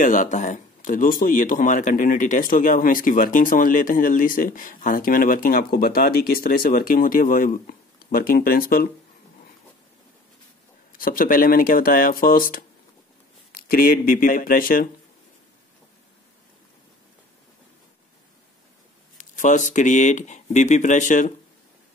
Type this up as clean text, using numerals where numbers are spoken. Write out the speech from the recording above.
जाता है। तो दोस्तों ये तो हमारा कंटिन्यूटी टेस्ट हो गया। अब हम इसकी वर्किंग समझ लेते हैं जल्दी से। हालांकि मैंने वर्किंग आपको बता दी किस तरह से वर्किंग होती है, वह वर्किंग प्रिंसिपल। सबसे पहले मैंने क्या बताया, first create BP pressure, first create BP pressure।